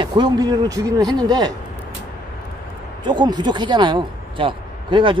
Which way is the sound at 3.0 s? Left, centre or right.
Centre.